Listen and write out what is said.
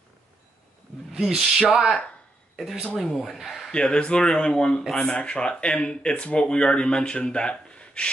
The shot, there's only one. Yeah, there's literally only one IMAX shot, and it's what we already mentioned, that